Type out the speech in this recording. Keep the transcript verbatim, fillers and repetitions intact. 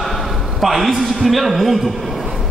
Países de primeiro mundo.